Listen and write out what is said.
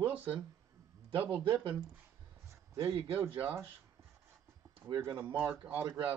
Wilson, double dipping. There you go, Josh. We're going to mark autograph.